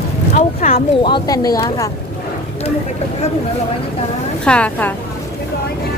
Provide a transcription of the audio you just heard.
เอาขาหมูเอาแต่เนื้อค่ะ หมูไปต้มข้าวถุงละ100นะจ๊ะ ค่ะค่ะ